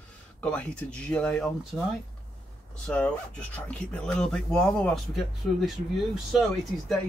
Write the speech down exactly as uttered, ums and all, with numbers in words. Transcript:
Got my heated gilet on tonight, so just try and keep it a little bit warmer whilst we get through this review. So it is day